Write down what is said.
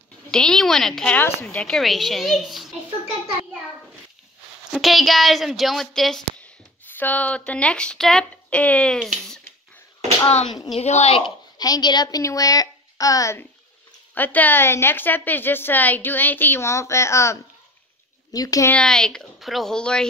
Then you want to cut out some decorations. I forgot that. Okay guys, I'm done with this. So the next step is you can like hang it up anywhere. But the next step is just like do anything you want with it. You can like put a hole right